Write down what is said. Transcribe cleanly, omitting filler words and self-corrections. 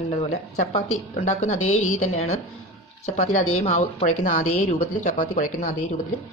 നല്ലതുപോലെ ചപ്പാത്തി ഉണ്ടാക്കുന്ന അതേ രീതി തന്നെയാണ്. ചപ്പാത്തിയുടെ അതേ മാവ് കുഴയ്ക്കുന്ന അതേ രൂപത്തിൽ, ചപ്പാത്തി കുഴയ്ക്കുന്ന അതേ രൂപത്തിൽ.